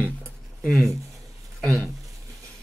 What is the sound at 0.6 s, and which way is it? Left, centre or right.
Speech, centre.